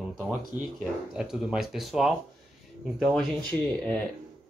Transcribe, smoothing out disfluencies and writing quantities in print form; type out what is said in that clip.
Não estão aqui, que é tudo mais pessoal. Então a gente